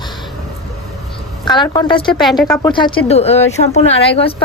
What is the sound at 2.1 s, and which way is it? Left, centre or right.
Speech, centre.